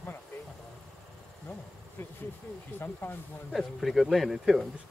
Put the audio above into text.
Come on up. No. She sometimes runs. That's a pretty good landing too. I'm just.